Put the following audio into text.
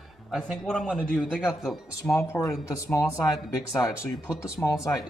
I think what I'm going to do, they got the small part, the small side, the big side. So you put the small side